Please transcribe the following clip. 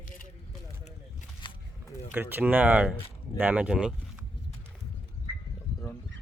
ఇక్కడ చిన్న డ్యామేజ్ ఉంది.